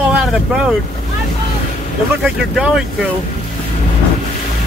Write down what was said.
Fall out of the boat. It looks like you're going to.